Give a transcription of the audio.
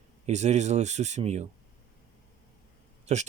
І зарізали всю сім'ю. Тож.